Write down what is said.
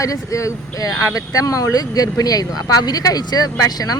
അവരുടെ മോള് ഗർഭിണിയായിരുന്നു. അപ്പോൾ അവർ കഴിച്ച ഭക്ഷണം.